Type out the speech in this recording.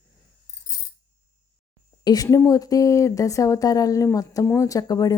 విష్ణుమూర్తి దశావతారాలని మొత్తము చెక్కబడి.